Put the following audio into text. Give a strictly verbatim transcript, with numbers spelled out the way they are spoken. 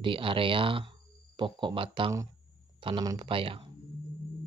di area pokok batang tanaman pepaya.